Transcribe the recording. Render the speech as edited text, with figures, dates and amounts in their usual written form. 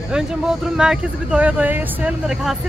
Önce Bodrum merkezi bir doya doya yaşayalım dedik. Hasret.